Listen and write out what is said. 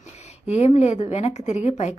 ఏం లేదు, వెనక్కి తిరిగి పైకి.